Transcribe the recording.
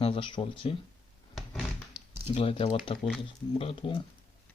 На защолці. Берете от таку бритву.